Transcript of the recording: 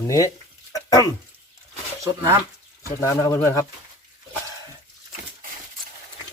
นี้ สดน้ สดน้ำนะครับเพื่อนๆครับ